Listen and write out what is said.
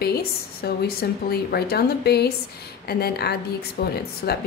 Base, so we simply write down the base and then add the exponents. So that